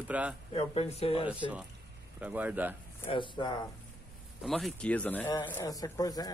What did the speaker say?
Pra, Eu pensei assim, olha só, pra guardar. Essa É uma riqueza, né? Essa coisa.